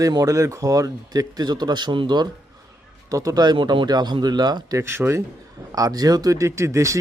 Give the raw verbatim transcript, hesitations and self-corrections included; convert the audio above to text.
এই মডেলের ঘর দেখতে যতটা সুন্দর ততটাই মোটামুটি আলহামদুলিল্লাহ টেকসই। আর যেহেতু এটি একটি দেশি।